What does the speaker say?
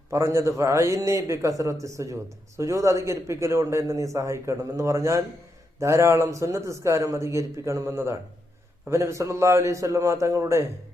പറഞ്ഞത് ഫഅഇന്നി ബികസ്റത്തി സുജൂദ്, സുജൂദ് അധികരിപ്പിക്കലുകൊണ്ട് എന്നെ നീ സഹായിക്കണം എന്ന് പറഞ്ഞാൽ ധാരാളം സുന്നത്ത് നിസ്കാരം അധികരിപ്പിക്കണമെന്നതാണ്. അപ്പൊ നബി സല്ലല്ലാഹു അലൈഹി വസല്ലമ തങ്ങളുടെ